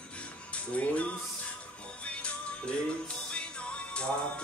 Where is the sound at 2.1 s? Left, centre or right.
Left.